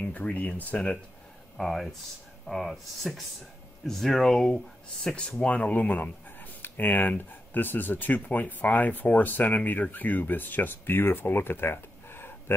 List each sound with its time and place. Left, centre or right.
0.0 s speech: left
1.6 s speech: centre
5.4 s speech: centre; by 12.5 s left